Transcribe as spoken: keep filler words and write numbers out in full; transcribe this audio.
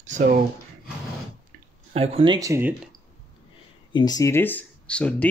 So I connected it in series. So this